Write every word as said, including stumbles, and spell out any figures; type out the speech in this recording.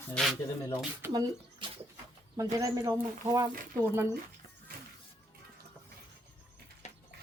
เออมันจะได้ไม่ล้ม มัน มันจะได้ไม่ล้มอะเพราะว่าตูดมัน